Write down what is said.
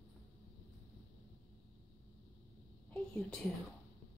Hey, you two.